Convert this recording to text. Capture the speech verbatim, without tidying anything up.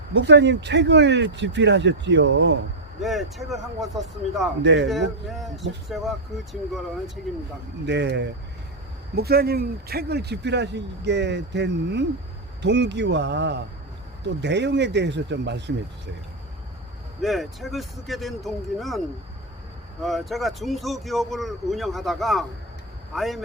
목사님 책을 집필하셨지요? 네, 책을 한 권 썼습니다. 네, 믿음의 목- 실체와 그 증거라는 책입니다. 네. 목사님 책을 집필하시게 된 동기와 또 내용에 대해서 좀 말씀해 주세요. 네, 책을 쓰게 된 동기는 어, 제가 중소기업을 운영하다가.